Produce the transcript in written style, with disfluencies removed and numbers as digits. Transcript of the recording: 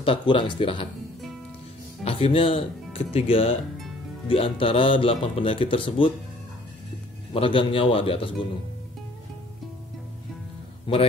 Kurang istirahat. Akhirnya ketiga di antara 8 pendaki tersebut meregang nyawa di atas gunung.